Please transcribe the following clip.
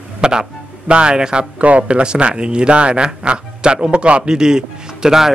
ประดับได้นะครับ ก็เป็นลักษณะอย่างนี้ได้นะอ่ะจัดองค์ประกอบดีๆ จะได้